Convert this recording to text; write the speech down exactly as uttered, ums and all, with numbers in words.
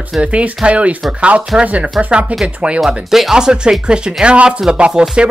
To the Phoenix Coyotes for Kyle Turris and a first-round pick in twenty eleven. They also trade Christian Ehrhoff to the Buffalo Sabres.